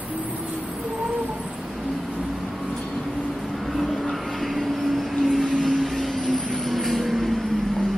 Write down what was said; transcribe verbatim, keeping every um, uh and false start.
(no speech)